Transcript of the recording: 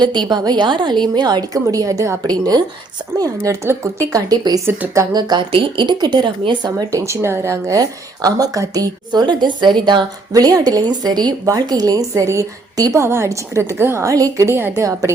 தீபாவை யாராலையுமே அடிக்க முடியாது அப்படின்னு செம்மையா அந்த இடத்துல குத்தி காட்டி பேசிட்டு இருக்காங்க கார்த்தி. இதுக்கிட்ட ரம்யா செம்ம டென்ஷன் ஆகுறாங்க. ஆமா கார்த்தி சொல்றது சரிதான், விளையாட்டுலயும் சரி வாழ்க்கையிலையும் சரி தீபாவை அடிச்சுக்கிறதுக்கு ஆளே கிடையாது. அப்படி.